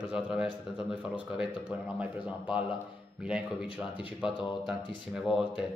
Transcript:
Preso la traversa tentando di fare lo scavetto, poi non ha mai preso una palla. Milenkovic l'ha anticipato tantissime volte.